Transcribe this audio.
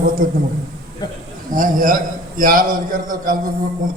ಗೊತ್ತೈತೆ ನಿಮಗೆ. ಯಾರು ಅಧಿಕಾರದಾಗ ಕಾಲ್.